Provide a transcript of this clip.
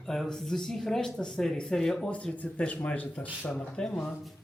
З усіх решта серій, серія "Острів" — це теж майже та ж сама тема.